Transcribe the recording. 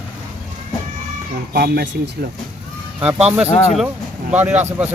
Pump machine ছিল? হ্যাঁ, pump machine ছিল বাড়ির আশেপাশে।